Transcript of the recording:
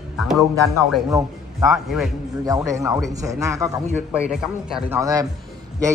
Tặng luôn cho anh ổ điện luôn. Đó, chỉ việc ổ điện là ổ điện xịn ha, có cổng USB để cắm sạc điện thoại thêm. Dây.